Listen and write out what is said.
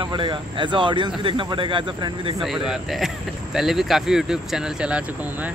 पड़ेगा, as a audience भी देखना पड़ेगा, as a friend भी देखना पड़ेगा। सही बात है। पहले भी काफ़ी यूट्यूब चैनल चला चुका हूँ मैं।